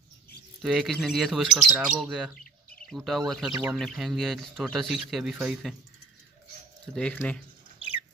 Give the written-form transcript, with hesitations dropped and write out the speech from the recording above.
तो एक इसने दिया था वो इसका ख़राब हो गया, टूटा हुआ था, तो वो हमने फेंक दिया। टोटल 6 थे, अभी 5 है, तो देख लें।